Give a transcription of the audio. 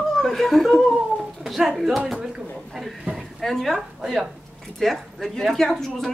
Regardons. J'adore les nouvelles commandes. Allez. Allez, on y va? On y va. Cutter. La bibliothécaire a toujours besoin.